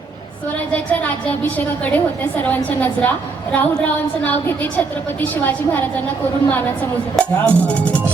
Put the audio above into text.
स्वराज्याच्या राज्याभिषेकाकडे होत्या सर्वांच्या नजरा. राहुल रावांचं नाव घेते छत्रपती शिवाजी महाराजांना करून मानाचा मुजरा. क्या बात.